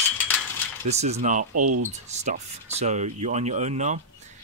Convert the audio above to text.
This is now old stuff. So you're on your own now.